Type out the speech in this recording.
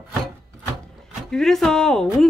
그래서 온